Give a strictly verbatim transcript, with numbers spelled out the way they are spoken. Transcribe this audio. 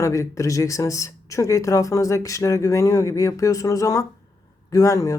Biriktireceksiniz. Çünkü etrafınızdaki kişilere güveniyor gibi yapıyorsunuz ama güvenmiyorsunuz.